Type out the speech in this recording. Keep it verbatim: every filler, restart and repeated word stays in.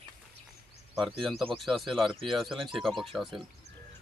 भारतीय जनता पक्ष असेल, R P I असेल आणि शेका पक्ष असेल.